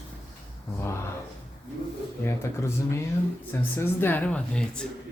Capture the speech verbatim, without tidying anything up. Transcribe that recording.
Вау. Я так розумію, це все з дерева, дивіться.